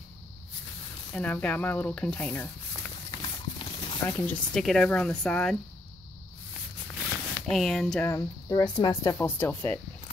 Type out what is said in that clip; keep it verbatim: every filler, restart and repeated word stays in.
And I've got my little container. I can just stick it over on the side, and um, the rest of my stuff will still fit.